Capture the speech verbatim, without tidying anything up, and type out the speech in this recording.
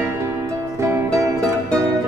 (no speech)